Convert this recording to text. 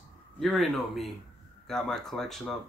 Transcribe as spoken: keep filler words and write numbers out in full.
You already know me. Got my collection up.